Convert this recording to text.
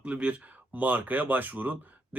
Bir markaya başvurun.